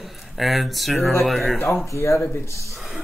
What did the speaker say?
And sooner or later, the donkey out of its.